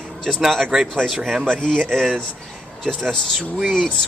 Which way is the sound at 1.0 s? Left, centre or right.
Centre.